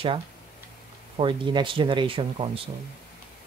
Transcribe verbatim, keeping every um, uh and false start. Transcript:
Siya for the next generation console.